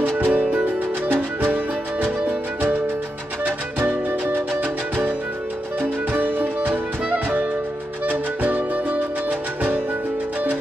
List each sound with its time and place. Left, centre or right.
0.2 s music: right
5.8 s music: right